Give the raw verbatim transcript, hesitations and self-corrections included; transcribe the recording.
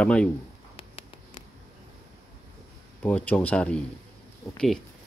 Indramayu, Bojongsari. Oke.